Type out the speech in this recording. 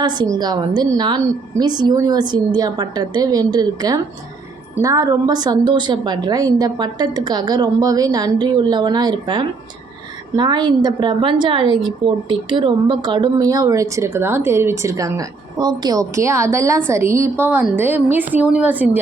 சிங்கா வந்து நான் miss universe India பட்டத்தை வென்றிருக்கேன். நான் ரொம்ப சந்தோஷப்படுறேன். இந்த பட்டத்துக்காக ரொம்பவே நன்றியுள்ளவனாக இருப்பேன். நான் இந்த பிரபஞ்ச அழகி போட்டிக்கு ரொம்ப கடுமையாக உழைச்சிருக்கதாக தெரிவிச்சிருக்காங்க. ஓகே, அதெல்லாம் சரி. இப்போ வந்து மிஸ் யூனிவர்ஸ் இந்தியா.